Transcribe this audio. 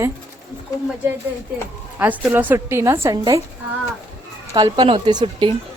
खूप मजा येते इथे. आज तुला सुट्टी ना, संडे? हा. काल पण होती सुट्टी.